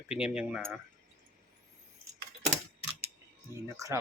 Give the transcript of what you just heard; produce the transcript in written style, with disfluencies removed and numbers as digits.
ปีเนียมอย่างหนา นี่นะครับ